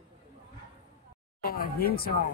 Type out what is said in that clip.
হিংসা।